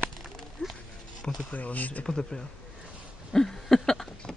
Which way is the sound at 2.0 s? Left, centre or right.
Centre.